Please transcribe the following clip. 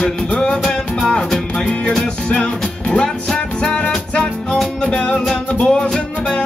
Love and fire in my earless sound. Rat-tat-tat-tat on the bell and the boys in the band.